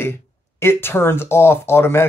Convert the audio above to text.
It turns off automatically.